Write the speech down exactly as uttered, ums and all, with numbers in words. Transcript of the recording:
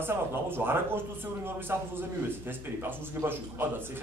სასამართლო ამბობს, რომ არაკონსტიტუციური ნორმის საფუძველზე მივეცით ეს პირი პასუხისმგებაში გვყავდა ციხე.